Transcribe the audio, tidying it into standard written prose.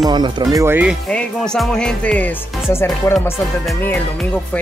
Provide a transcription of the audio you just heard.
A nuestro amigo ahí. Hey, ¿cómo estamos, gente? Quizás se recuerdan bastante de mí. El domingo fue